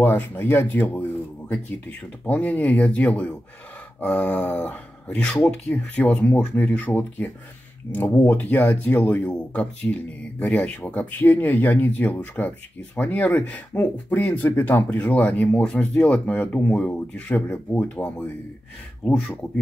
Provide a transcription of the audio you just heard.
Важно, я делаю какие-то еще дополнения, я делаю решетки, всевозможные решетки. Вот, я делаю коптильни горячего копчения, я не делаю шкафчики из фанеры. Ну, в принципе, там при желании можно сделать, но я думаю, дешевле будет вам и лучше купить.